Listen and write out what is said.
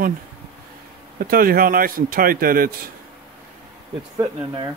That tells you how nice and tight that it's fitting in there.